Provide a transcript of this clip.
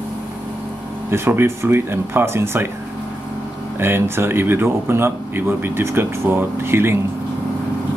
There's probably fluid and pus inside, and if you don't open up, it will be difficult for healing.